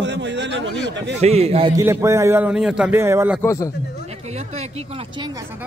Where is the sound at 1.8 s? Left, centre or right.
Centre.